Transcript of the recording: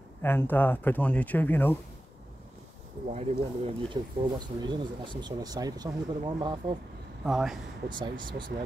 And put them on YouTube, you know. Why do you want to be on YouTube for? What's the reason? Is it some sort of site or something you put them on behalf of? Aye. What sites? What's the